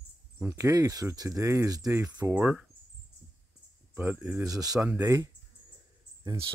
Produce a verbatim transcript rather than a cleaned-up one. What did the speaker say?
Okay, so today is day four, but it is a Sunday, and so.